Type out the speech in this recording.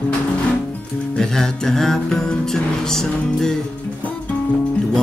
It had to happen to me someday.